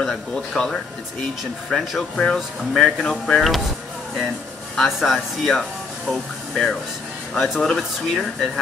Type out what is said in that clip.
That gold color. It's aged in French oak barrels, American oak barrels, and Alsacia oak barrels. It's a little bit sweeter. It